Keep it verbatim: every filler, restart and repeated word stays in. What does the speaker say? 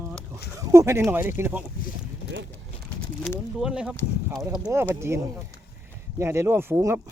ไม่ได้หน่อยเลยพี่น้อง จีนล้วนๆเลยครับเอาเลยครับเด้อปลาจีน อย่าได้ร่วมฝูงครับ